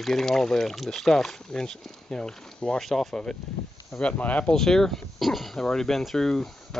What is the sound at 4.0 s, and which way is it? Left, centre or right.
Speech, left.